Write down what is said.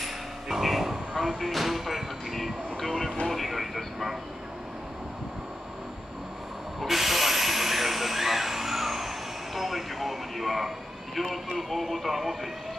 ぜひ感染症対策にご協力をお願いいたします。お客様にお願いいたします。当駅ホームには非常通報ボタンを設置。